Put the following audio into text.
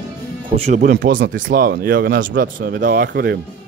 Hoću da budem poznat i slavan. I evo ga naš brat što nam je dao akvarijum.